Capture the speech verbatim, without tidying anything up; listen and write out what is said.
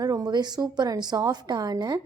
ரொம்பவே super and சாஃப்டான.